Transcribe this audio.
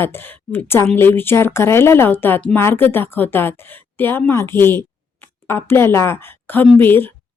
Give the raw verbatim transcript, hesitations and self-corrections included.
चांगले विचार करायला लावतात, मार्ग दाखवतात. त्यामागे आपल्याला खंबीर.